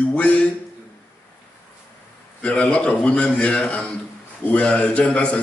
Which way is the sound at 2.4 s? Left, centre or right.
Centre.